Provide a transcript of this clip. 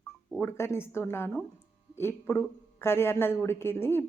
ఉడకనిస్తున్నాను. ఇప్పుడు కర్రీ అన్నది ఉడికింది.